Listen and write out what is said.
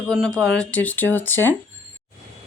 পরের টিপসটি হচ্ছে।